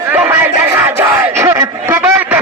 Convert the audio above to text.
তোমায় দেখা যায়। শহীদ তোমায়।